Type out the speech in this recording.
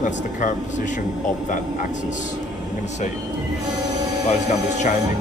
That's the current position of that axis. You're going to see those numbers changing.